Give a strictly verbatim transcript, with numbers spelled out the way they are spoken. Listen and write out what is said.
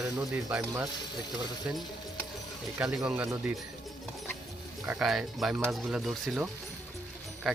নদীর বাইম মাছ দেখতে পাচ্ছেন, এই কালীগঙ্গা নদীর কাকায় বাইম মাছগুলো ধরছিল।